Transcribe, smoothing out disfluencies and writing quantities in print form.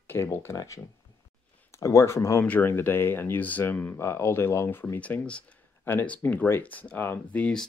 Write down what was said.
cable connection. I work from home during the day and use Zoom all day long for meetings, and it's been great. These